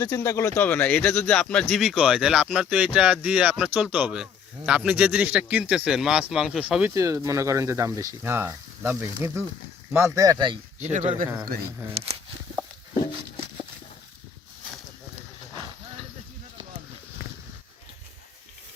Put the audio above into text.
চিন্তা করলে তো হবে না, এটা যদি আপনার জীবিকা হয় তাহলে আপনার তো এটা দিয়ে আপনার চলতে হবে। তা আপনি যে জিনিসটা কিনতেছেন, মাছ মাংস সবই তো মনে করেন যে দাম বেশি। হ্যাঁ, দাম বেশি, কিন্তু মাল তো এটাই, এটা করে বেশি করি। হ্যাঁ।